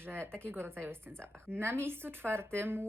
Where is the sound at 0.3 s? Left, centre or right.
Right.